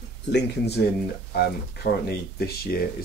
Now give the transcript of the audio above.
Lincoln's Inn currently this year is